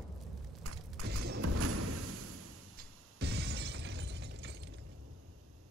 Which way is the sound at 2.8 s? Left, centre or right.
Right.